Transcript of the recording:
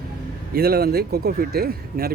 இதில் வந்து கொக்கோ பீட்டு.